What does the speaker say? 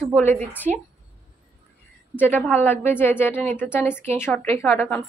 বলে দিচ্ছি, যেটা ভালো লাগবে, যে যেটা নিতে চান স্ক্রিনশট রেখে অর্ডার।